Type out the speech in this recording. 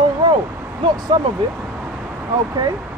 Roll, not some of it, okay?